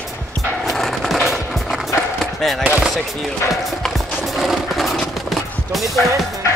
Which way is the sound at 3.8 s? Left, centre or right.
Centre.